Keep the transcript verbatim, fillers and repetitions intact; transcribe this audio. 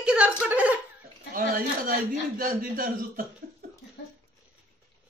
దొరకట్లేదు. అది కదా, ఇది దాన్ని తింటాను చూస్తా.